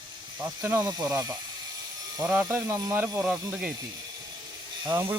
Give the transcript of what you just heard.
First തന്നെ വന്ന് പൊറാട്ട. പൊറാട്ട നന്നായി പൊറാട്ട ഉണ്ട് കയറ്റി. അതാകുമ്പോൾ.